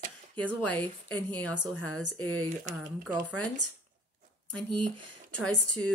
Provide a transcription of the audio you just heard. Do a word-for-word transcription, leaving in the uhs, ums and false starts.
He has a wife, and he also has a um, girlfriend, and he tries to